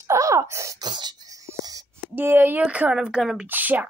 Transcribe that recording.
Ah! Yeah, you're kind of gonna be shocked.